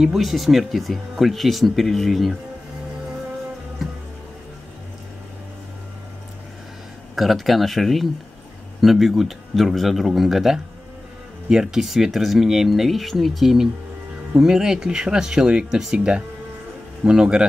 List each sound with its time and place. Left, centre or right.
0.0 s speech: centre
7.2 s speech: centre